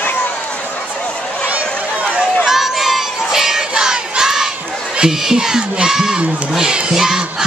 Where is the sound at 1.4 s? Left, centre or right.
Right.